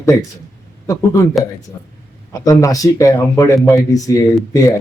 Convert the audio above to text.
द्यायचं तर कुठून करायचं? आता नाशिक आहे, अंबड MIDC आहे, ते आहे.